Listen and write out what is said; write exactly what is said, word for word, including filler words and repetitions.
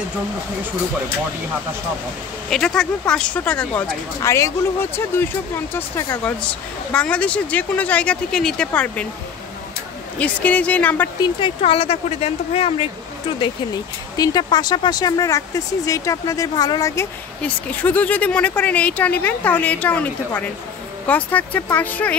জন্য থেকে শুরু করে বডি, হাতা সব হবে। এটা থাকবে পাঁচশো টাকা গজ, আর এগুলো হচ্ছে দুইশো পঞ্চাশ টাকা গজ। বাংলাদেশের যে কোনো জায়গা থেকে নিতে পারবেন। স্ক্রিনে যে নাম্বার তিনটা একটু আলাদা করে দেন তো ভাই, আমরা একটু দেখে নিই। তিনটা পাশাপাশি আমরা রাখতেছি, যেটা আপনাদের ভালো লাগে। শুধু যদি মনে করেন এইটা নেবেন তাহলে এটাও নিতে পারেন। গজ থাকছে পাঁচশো।